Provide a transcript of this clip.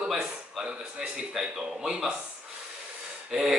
ドバイス、これをですね、していきたいと思います。